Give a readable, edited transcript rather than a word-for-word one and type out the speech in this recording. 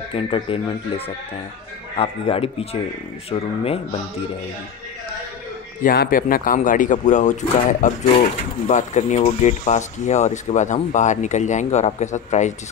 के एंटरटेनमेंट ले सकते हैं। आपकी गाड़ी पीछे शोरूम में बनती रहेगी। यहाँ पे अपना काम गाड़ी का पूरा हो चुका है। अब जो बात करनी है वो गेट पास की है और इसके बाद हम बाहर निकल जाएंगे और आपके साथ प्राइस।